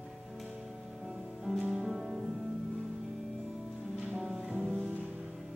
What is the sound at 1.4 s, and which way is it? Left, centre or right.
Music, centre.